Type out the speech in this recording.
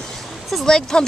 This is leg pump.